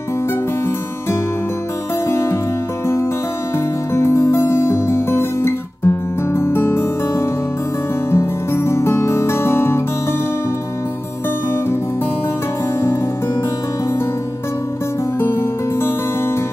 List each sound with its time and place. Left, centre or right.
2.0 s music: left
3.5 s music: left
15.1 s music: left